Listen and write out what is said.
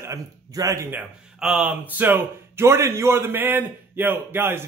I'm dragging now. So Jordan, you are the man. Yo, guys,